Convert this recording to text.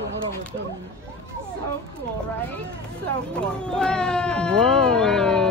So cool, right? So cool. Whoa.